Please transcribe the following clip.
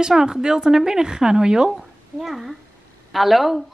Is wel een gedeelte naar binnen gegaan hoor, joh. Ja. Hallo.